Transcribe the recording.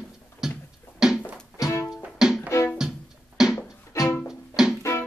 (no speech)